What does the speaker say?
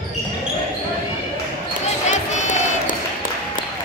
Good, Jesse.